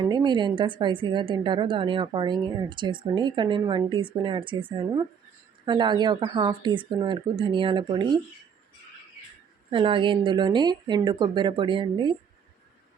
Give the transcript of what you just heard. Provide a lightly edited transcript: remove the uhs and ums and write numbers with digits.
మీరు ఎంత స్పైసీగా తింటారో దాని అకార్డింగ్ యాడ్ చేసుకోండి. ఇక్కడ నేను 1 tea spoon add చేశాను. అలాగే ఒక half tea spoon వరకు ధనియాల పొడి, అలాగే ఇందులోనే ఎండు కొబ్బరి పొడి అండి.